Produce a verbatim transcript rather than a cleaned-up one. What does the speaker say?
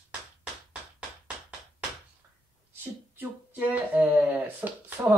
십죽제 서화.